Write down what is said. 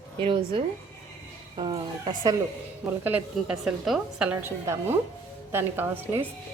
ఈరోజు పెసలు, మొలకలు ఎత్తిన పెసలతో సలాడ్ చూద్దాము. దానికి కావాల్సినవి.